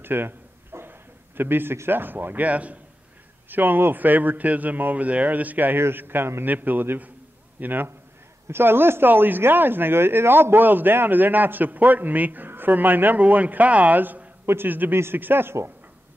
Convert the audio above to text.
To be successful, I guess. Showing a little favoritism over there. This guy here is kind of manipulative, you know. And so I list all these guys, and I go, it all boils down to they're not supporting me for my number one cause, which is to be successful.